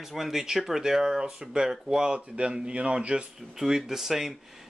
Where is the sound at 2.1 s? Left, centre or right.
Right.